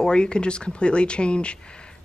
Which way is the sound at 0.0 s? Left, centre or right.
Left.